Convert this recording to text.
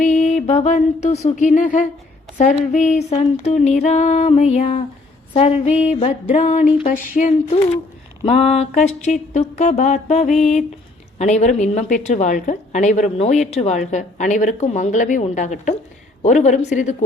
பவந்து சுகினக, சர்வே சந்து நிராமயா, சர்வே பத்ராணி பஷ்யந்து, மா கஷ்சித் துக்கபாத் பவேத். அனைவரும் இன்பம் பெற்று வாழ்க, அனைவரும் நோயற்று வாழ்க, அனைவருக்கும் மங்களமே உண்டாகட்டும். ஒருவரும் சிறிது.